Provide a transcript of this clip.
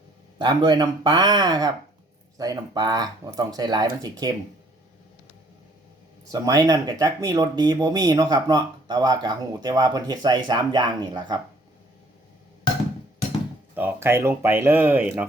ตามด้วยน้ำปลาครับ ใส่น้ำปลาบ่ต้องใส่หลายมันสิเค็ม สมัยนั้นก็จักมีรสดีบ่มีเนาะครับเนาะแต่ว่าก็ฮู้แต่ว่าเพิ่นเฮ็ดใส่สามอย่างนี่ล่ะครับ ตอกไข่ลงไปเลยเนาะ